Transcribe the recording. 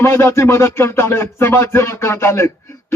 समाजाची मदत करत आले, समाजसेवा करत आले.